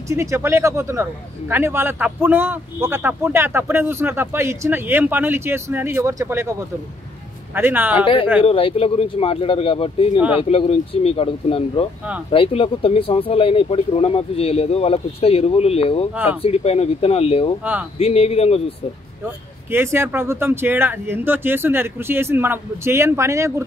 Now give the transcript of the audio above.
ఇచ్చింది చెప్పలేకపోతున్నారు. కానీ వాళ్ళ తప్పును, ఒక తప్పు ఉంటే ఆ తప్పునే చూస్తున్నారు తప్ప ఇచ్చిన ఏం పనులు చేస్తుంది అని ఎవరు చెప్పలేకపోతున్నారు. అది నా అంటే మీరు రైతుల గురించి మాట్లాడారు కాబట్టి నేను రైతుల గురించి మీకు అడుగుతున్నాను బ్రో. రైతులకు 9 సంవత్సరాలు అయినా ఇప్పటికి రుణమాఫీ చేయలేదు, వాళ్ళకు ఉచిత ఎరువులు లేవు, సబ్సిడీ పైన విత్తనాలు లేవు. దీన్ని ఏ విధంగా చూస్తారు? కేసీఆర్ ప్రభుత్వం చేయడం ఎంతో చేస్తుంది, అది కృషి చేసింది. మనం చేయని పనినే.